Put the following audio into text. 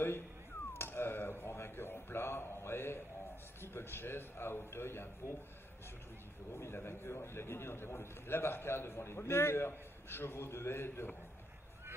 Grand vainqueur en plat, en haie, en steeplechase, à Auteuil, à Pau, sur tous les hippodromes. Il a gagné notamment le prix La Barca devant les meilleurs chevaux de haie d'Europe.